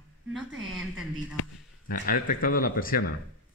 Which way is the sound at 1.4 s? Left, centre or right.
Left.